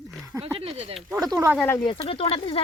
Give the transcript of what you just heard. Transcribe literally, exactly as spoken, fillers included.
मग चटणी देते. एवढं तोंड वाजायला लागली, सगळे तोंडात.